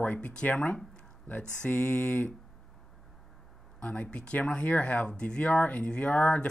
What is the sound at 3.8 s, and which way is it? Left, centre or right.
Speech, left.